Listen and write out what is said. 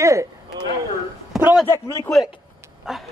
Put on the deck really quick.